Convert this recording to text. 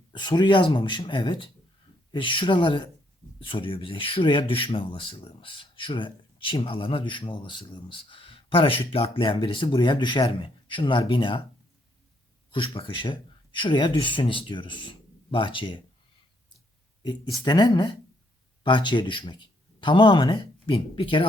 Soru yazmamışım. Evet. Şuraları soruyor bize. Şuraya düşme olasılığımız. Şuraya çim alana düşme olasılığımız. Paraşütle atlayan birisi buraya düşer mi? Şunlar bina. Kuş bakışı. Şuraya düşsün istiyoruz. Bahçeye. İstenen ne? Bahçeye düşmek. Tamamı ne? 1000. Bir kere.